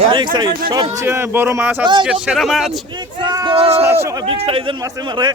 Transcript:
Big size, সবচেয়ে বড় মাছ আজকে, সেরা মাছ। সবসময় বিগ সাইজের মাছে মারে।